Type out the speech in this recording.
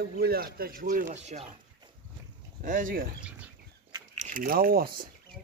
Viloyatda jo'yg'acha. Jigar. Navos.